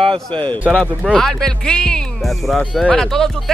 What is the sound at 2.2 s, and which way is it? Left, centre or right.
Speech, centre.